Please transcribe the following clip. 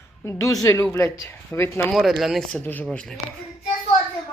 Дуже люблять вид на море, для них це дуже важливо. Це сонце.